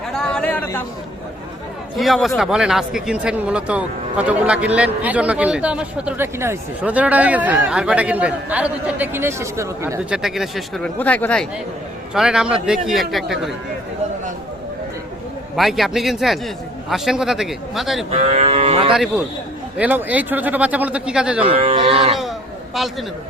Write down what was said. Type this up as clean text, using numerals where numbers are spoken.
কি অবস্থা বলেন, আজকে কিনছেন মূলত কতগুলা কিনলেন, কি জন্য কিনলেন? আমার 17টা কিনা হয়েছে। 17টা হয়ে গেছে, আর কয়টা কিনবেন? আরো দুই চারটা কিনে শেষ করবো। আর দু চারটা কিনে শেষ করবেন। কোথায় কোথায় চলেন আমরা দেখি একটা একটা করে। ভাই কি আপনি কিনছেন? আসছেন কোথা থেকে? মাদারীপুর। মাদারীপুর। এলো এই ছোট ছোট বাচ্চা মূলত কি কাজের জন্য? পালতে নেবে।